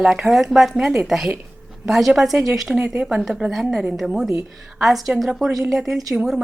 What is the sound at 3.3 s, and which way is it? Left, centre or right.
Speech, right.